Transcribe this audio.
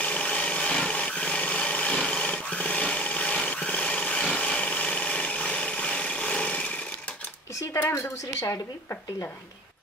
इसी तरह हम दूसरी साइड भी पट्टी लगाएंगे।